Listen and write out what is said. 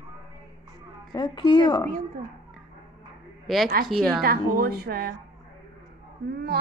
É aqui, ó. Pinta? É aqui, ó. Aqui tá roxo, é.